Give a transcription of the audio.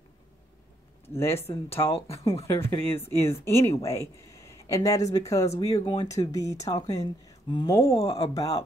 lesson, talk, whatever it is, is anyway. And that is because we are going to be talking more about